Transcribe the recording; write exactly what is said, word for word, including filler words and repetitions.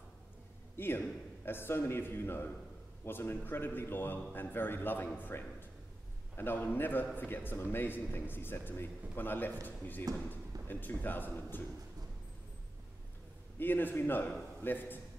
Ian, as so many of you know, was an incredibly loyal and very loving friend, and I will never forget some amazing things he said to me when I left New Zealand in two thousand and two. Ian, as we know, left